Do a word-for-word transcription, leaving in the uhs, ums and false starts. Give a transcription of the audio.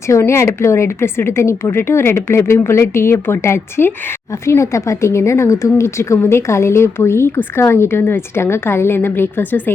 உடனே அடுப்பில் ஒரு அடுப்பில் சுடு தண்ணி போட்டுட்டு ஒரு அடுப்பில் எப்பயும் போல் டீயை போட்டாச்சு. அஃப்ரீனத்தை பார்த்தீங்கன்னா நாங்கள் தூங்கிட்டு இருக்கும் போதே காலையிலேயே போய் குஸ்கா வாங்கிட்டு வந்து வச்சுட்டாங்க. காலையில் என்ன பிரேக்ஃபாஸ்ட்டும்.